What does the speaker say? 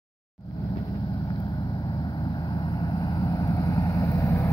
(no speech)